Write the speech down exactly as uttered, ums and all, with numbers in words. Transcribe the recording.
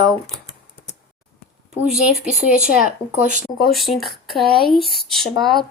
Później wpisujecie ukośnik, ukośnik keys, trzeba.